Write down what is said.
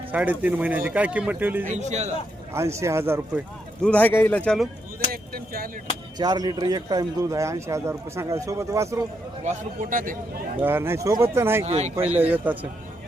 3.5 महिन्याची. काय किंमत ठेवली? 80,000. 80,000 रुपये. दूध आहे का हिला चालू? दूध एक टाइम 4 लिटर. 4 लिटर एक टाइम दूध आहे. 80,000 रुपये सांगा. सोबत वासरू? वासरू पोटात आहे. बरं, नाही, सोबत तर नाही की पहिलं येताच.